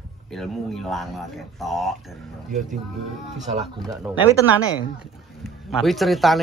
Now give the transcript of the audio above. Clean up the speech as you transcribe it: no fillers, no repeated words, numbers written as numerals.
Ilmu ngilang lah ketok. Ya dienggo disalahgunakno. Nek wi tenane. Kuwi ceritane.